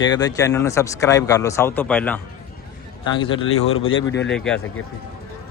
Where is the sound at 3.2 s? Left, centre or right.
Centre.